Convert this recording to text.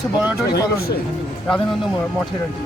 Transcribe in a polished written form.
বড় কলোনি রাধানন্দ মঠের আর কি।